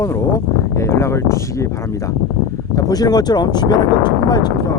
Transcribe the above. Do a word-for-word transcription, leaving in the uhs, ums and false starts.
번으로 예, 연락을 주시기 바랍니다. 자, 보시는 것처럼 주변 환경 정말 청정하고.